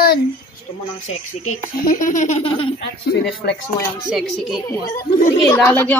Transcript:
Gusto mo ng sexy cake. Piniflex mo yung sexy cake mo. Sige, lalagyan.